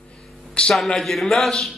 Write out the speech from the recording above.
Ξαναγυρνάς.